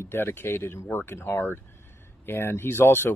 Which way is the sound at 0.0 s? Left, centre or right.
Left.